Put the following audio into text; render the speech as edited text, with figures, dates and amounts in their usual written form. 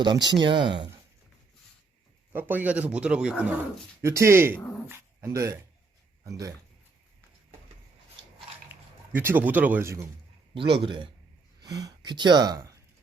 남친이야. 빡빡이가 돼서 못 알아보겠구나. 유티! 안 돼. 안 돼. 유티가 못 알아봐요, 지금. 몰라, 그래. 큐티야.